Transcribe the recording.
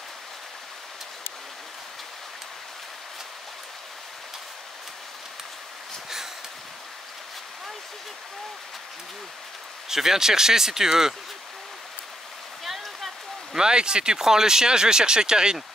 Je viens te chercher si tu veux. Mike, si tu prends le chien, je vais chercher Karine.